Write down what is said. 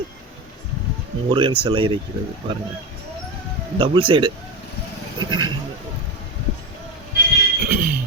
முருகன் சிலை இருக்கிறது பாருங்க. Double side.